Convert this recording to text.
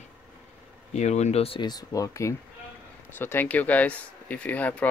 Your Windows is working. So thank you guys. If you have